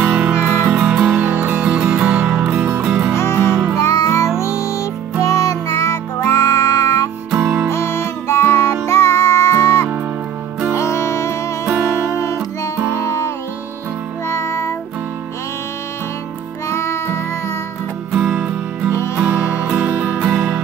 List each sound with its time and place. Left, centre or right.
0.0 s music: centre
2.5 s music: right
2.9 s music: centre
3.2 s music: left
12.9 s music: left
16.6 s music: left
18.1 s music: centre